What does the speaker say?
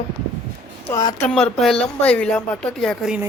તો આ તમારા ભાઈ લંબાવી લાંબા ટટિયા કરીને.